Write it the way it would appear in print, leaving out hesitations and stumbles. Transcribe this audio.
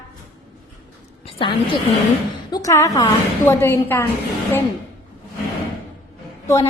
3 จุดหมุนลูกค้าค่ะ ตัวเดรนกลางขีดเส้น ตัว